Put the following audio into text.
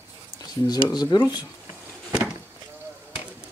Сейчас они заберутся.